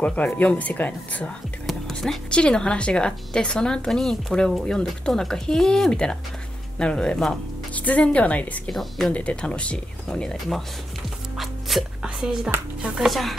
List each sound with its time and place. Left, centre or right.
0.0 s speech: left
2.0 s a woman's voice: centre
7.7 s speech: left
8.6 s speech: centre
9.1 s speech: left
12.0 s a sound: centre
12.9 s speech: centre